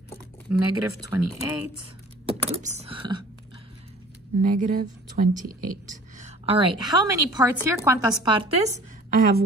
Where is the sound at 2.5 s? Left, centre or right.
Right.